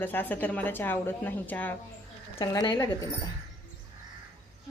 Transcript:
असं तर मला चहा आवडत नाही, चहा चांगला नाही लागत आहे मला.